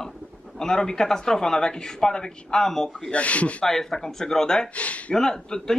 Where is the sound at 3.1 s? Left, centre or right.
Left.